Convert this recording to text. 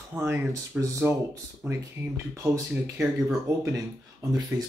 Clients' results when it came to posting a caregiver opening on their Facebook.